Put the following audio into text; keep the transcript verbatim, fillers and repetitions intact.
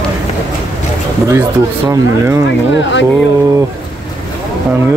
Bir yuz to'qson million. Oho. Ana.